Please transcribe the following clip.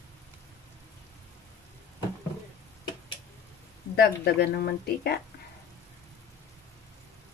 Dagdagan ng mantika.